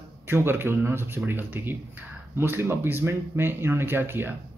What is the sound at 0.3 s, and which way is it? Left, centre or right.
Speech, right.